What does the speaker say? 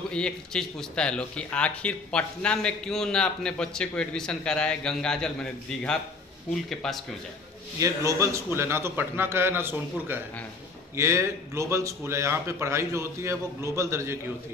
एक चीज़ पूछता है लोग कि आखिर पटना में क्यों ना अपने बच्चे को एडमिशन कराए, गंगाजल मैंने दीघा पुल के पास क्यों जाए? ये ग्लोबल स्कूल है, ना तो पटना का है ना सोनपुर का है। हाँ। ये ग्लोबल स्कूल है, यहाँ पे पढ़ाई जो होती है वो ग्लोबल दर्जे की होती है।